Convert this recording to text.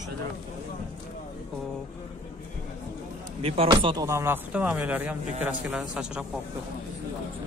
Xo'p. Beparosat odamlar qilibdi, mana bu yerlarga ham kraskalar sachrab qolibdi.